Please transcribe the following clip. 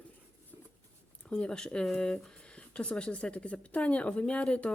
Ponieważ często właśnie dostaję takie zapytania o wymiary, to